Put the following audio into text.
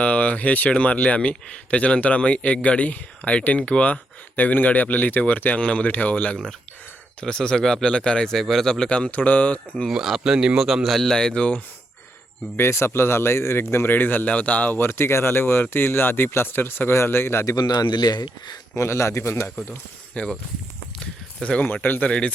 हे शेड मारले आम्ही. त्याच्यानंतर आम्ही एक गाडी i10 किंवा नवीन गाडी आपल्याला इथे वरती अंगणामध्ये ठेवावं लागणार. तर असं सगळं आपल्याला करायचं आहे. बरंच आपलं काम थोडं आपलं निम्मं काम झालेलं आहे. जो बेस आपला झाला आहे, एकदम रेडी झाला आहे. आता वरती काय राहिलं आहे? वरती लादी प्लास्टर सगळं झालं आहे. लादी पण आणलेली आहे, तुम्हाला लादी पण दाखवतो. हे बघा, तर सगळं मटेरियल तर रेडीच.